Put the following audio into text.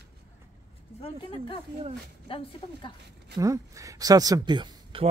Izvolite na kafu. Da vam sipam kafu. Sad sam pio.